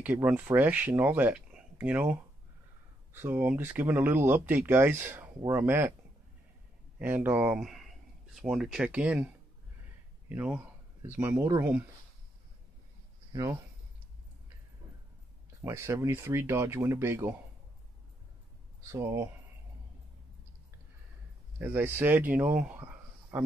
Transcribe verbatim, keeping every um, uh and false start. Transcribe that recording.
It run fresh and all that, you know. So I'm just giving a little update, guys, where I'm at. And um, just wanted to check in, you know. This is my motorhome, you know. It's my seventy-three Dodge Winnebago. So as I said, you know, I'm